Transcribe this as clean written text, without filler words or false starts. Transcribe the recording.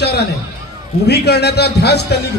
विचाराने उभी करण्याचा ध्यास त्यांनी.